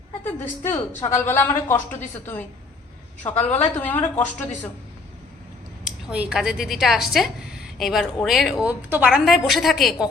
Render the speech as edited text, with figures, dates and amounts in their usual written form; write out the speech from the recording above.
এত দুস্তু, সকালবেলা আমারে কষ্ট দিছো তুমি, সকালবেলায় তুমি আমারে কষ্ট দিছো। ওই কাজের দিদিটা আসছে, এবার ও তো বারান্দায় বসে থাকে।